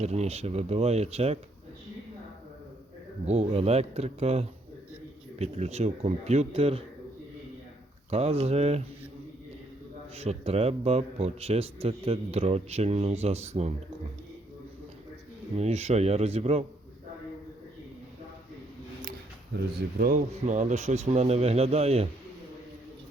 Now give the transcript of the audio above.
Верніше, вибиває чек. Був електрика, підключив комп'ютер. Каже, що треба почистити дрочильну заслонку. Ну і що, я розібрав? Розібрав, ну але щось вона не виглядає.